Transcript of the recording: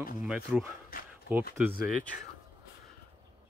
1,80 m.